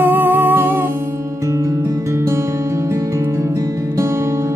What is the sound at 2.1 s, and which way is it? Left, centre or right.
Music, right.